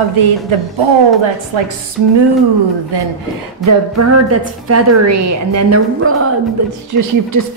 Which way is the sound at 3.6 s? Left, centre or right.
Right.